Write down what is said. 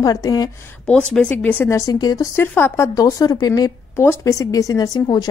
भरते हैं post basic BSc nursing के लिए, तो सिर्फ आपका 200 रुपये में post basic BSc nursing हो जाए।